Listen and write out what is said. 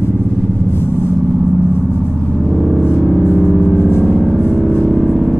(no speech)